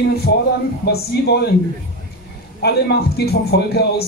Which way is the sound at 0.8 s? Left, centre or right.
Left.